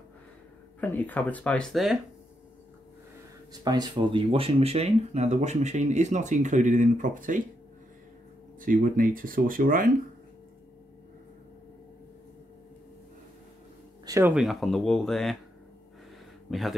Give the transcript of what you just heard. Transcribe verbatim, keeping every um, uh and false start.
Plenty of cupboard space there. Space for the washing machine. Now the washing machine is not included in the property, so you would need to source your own. Shelving up on the wall there. We have the